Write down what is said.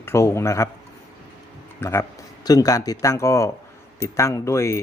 โครงนะครับ ซึ่งการติดตั้งก็ติดตั้งด้วย